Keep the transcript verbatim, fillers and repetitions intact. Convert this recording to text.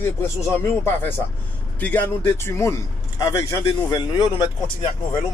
Pran sou zanmi ou, pa fè sa. Piga nou detwi moun avèk jan de nouvèl nou yo, nou mèt kontinye ak nouvèl.